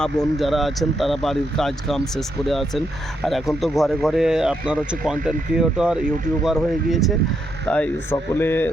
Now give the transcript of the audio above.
বোন যারা আছেন তারা বাড়ির কাজ কাম শেষ করে আসেন। আর এখন তো ঘরে ঘরে আপনার হচ্ছে কন্টেন্ট ক্রিয়েটর, ইউটিউবার হয়ে গিয়েছে, তাই সকলে।